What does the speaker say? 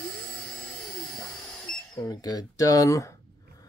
There we go, done.